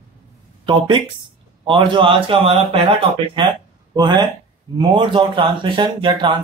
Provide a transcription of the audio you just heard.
Topics. और जो आज का हमारा पहला टॉपिक है वो है modes of transmission या।